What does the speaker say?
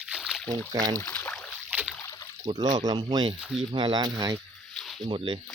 โครงการ ขุดลอกลำห้วย25 ล้านหายไปหมดเลย